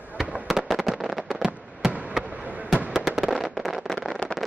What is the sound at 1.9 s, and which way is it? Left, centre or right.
Fireworks, right.